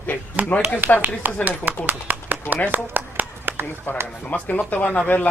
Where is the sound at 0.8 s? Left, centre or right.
Right.